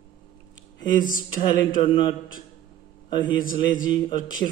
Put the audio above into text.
His talent or not, or he is lazy or.